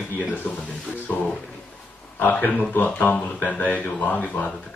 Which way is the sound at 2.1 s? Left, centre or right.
Left.